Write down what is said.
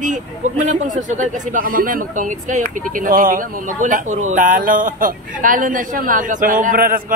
Huwag mo lang pang susugal kasi baka mamaya magtongits kayo, pitikin ng kaibigan mo, magulat puro. Talo. Talo na siya, maga pala. Sumobra na.